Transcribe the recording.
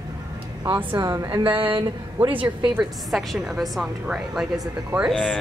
Awesome. And then what is your favorite section of a song to write? Like, is it the chorus?